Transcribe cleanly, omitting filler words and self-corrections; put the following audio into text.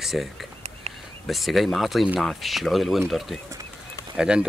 ساك، بس جاي معاه طين عفش العود الويندر ده. عيدان.